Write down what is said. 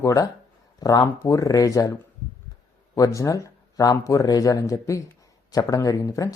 కూడా రాంపూర్ రేజాలు, ఒరిజినల్ రాంపూర్ రేజాలు అని చెప్పి చెప్పడం జరిగింది ఫ్రెండ్స్.